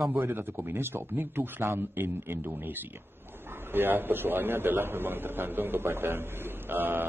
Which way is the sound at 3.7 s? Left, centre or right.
Right.